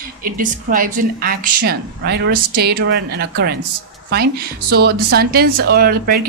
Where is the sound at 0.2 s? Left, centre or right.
Right.